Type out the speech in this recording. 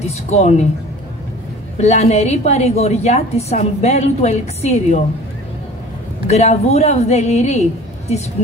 Τη σκόνη. Πλανερή παρηγοριά της αμπέλου του ελξίριο. Γραβούρα βδελυρή της.